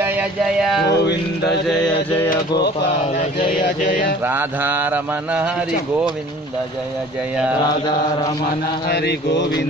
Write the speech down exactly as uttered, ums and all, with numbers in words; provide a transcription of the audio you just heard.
Jaya Govinda Jaya Jaya Gopala Jaya Jaya. Radharamana Hari Govinda Jaya Jaya. Radharamana Hari Govinda.